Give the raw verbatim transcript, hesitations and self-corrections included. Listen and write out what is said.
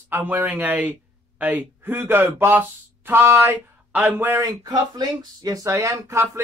I'm wearing a, a Hugo Boss tie. I'm wearing cufflinks. Yes, I am cufflinks.